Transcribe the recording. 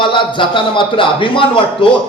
जाताना मात्र अभिमान वाटतो.